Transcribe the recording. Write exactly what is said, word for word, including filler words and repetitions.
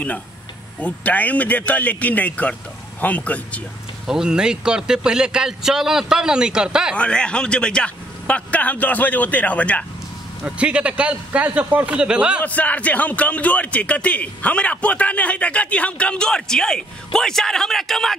ना वो टाइम देता लेकिन नहीं करता, हम कहै छियै। ओ नहीं करते पहले काल्हि चल ना तब ना नहीं करते। अरे हम जेबै जा, पक्का हम दस बजे ओते रहबै जा। ठीक है, तो काल्हि काल्हि से परसू जे भेल। सार से हम कमजोर छी कथी? हमरा पोता नहीं है त कथी हम कमजोर छियै? कोई सार हमरा कमा।